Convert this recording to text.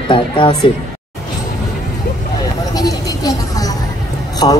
8 9 10 พี่นิกเตรียมนะคะ ขอ